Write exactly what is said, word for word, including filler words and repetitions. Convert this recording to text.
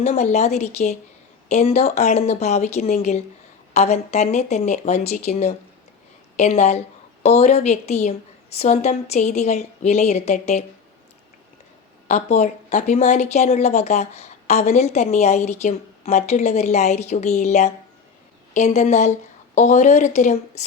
ഒന്നുമല്ലാതിരിക്കെ എന്തോ ആണെന്നു ഭാവിക്കുന്നെങ്കിൽ അവൻ തന്നെത്തന്നെ വഞ്ചിക്കുന്നു. എന്നാൽ ഓരോ വ്യക്തിയും സ്വന്തം ചെയ്തികൾ വിലയിരുത്തട്ടെ. അപ്പോൾ അഭിമാനിക്കാനുള്ള വക അവനിൽ തന്നെയായിരിക്കും, മറ്റുള്ളവരിലായിരിക്കുകയില്ല. എന്തെന്നാൽ ഓരോരുത്തരും.